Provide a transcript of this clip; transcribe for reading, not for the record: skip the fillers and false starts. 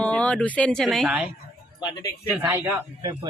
ดูเส้นใช่ไหม เส้นสาย เส้นสายอีกแล้ว